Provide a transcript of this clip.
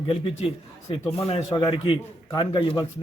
గెలిపించి శ్రీ తుమ్మల నాగేశ్వర గారికి కానుక ఇవ్వాల్సింది.